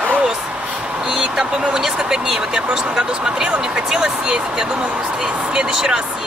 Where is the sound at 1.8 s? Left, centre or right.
Centre.